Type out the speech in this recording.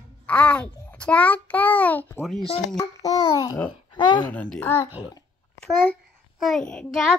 I chocolate. What are you saying? Oh, hold on, dear. Hold on.